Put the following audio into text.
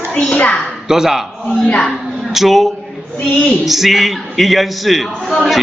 C 啦。多少？ C 啦。猪。 C。 C 1跟4。